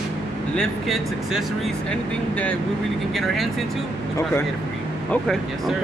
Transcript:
Lift kits, accessories, anything that we really can get our hands into, we try to get it for you. Okay. Yes, sir.